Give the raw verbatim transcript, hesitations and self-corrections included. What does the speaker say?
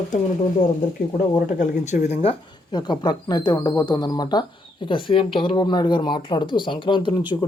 వ్యాప్తంగా ఉన్నటువంటి వారందరికీ కూడా ఊరట కలిగించే విధంగా ఈ యొక్క ప్రకటన అయితే ఉండబోతోందనమాట. ఇక సీఎం చంద్రబాబు నాయుడు గారు మాట్లాడుతూ సంక్రాంతి నుంచి కూడా.